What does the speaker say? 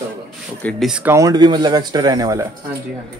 होगा। Okay, discount भी मतलब एक्स्ट्रा रहने वाला है। हाँ जी, हाँ जी।